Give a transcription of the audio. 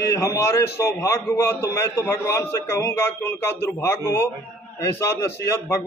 हमारे सौभाग्य हुआ तो मैं तो भगवान से कहूंगा कि उनका दुर्भाग्य हो, ऐसा नसीहत भगवान।